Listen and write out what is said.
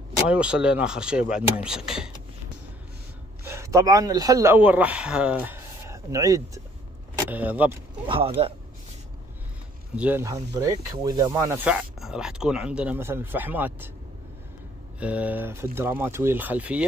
ما يوصل لين آخر شيء وبعد ما يمسك. طبعا الحل الأول راح نعيد ضبط هذا زين ال hand brake، وإذا ما نفع راح تكون عندنا مثلا الفحمات في الدرامات wheel الخلفية.